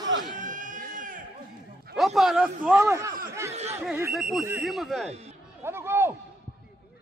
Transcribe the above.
Opa, na sola! Que isso, vem por cima, velho! Tá no gol!